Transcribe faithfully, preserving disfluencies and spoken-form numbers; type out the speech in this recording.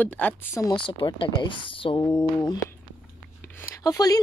At sumusuporta, guys. So, hopefully.